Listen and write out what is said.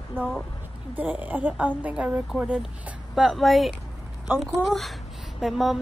No, did I don't think I recorded, but my uncle, my mom.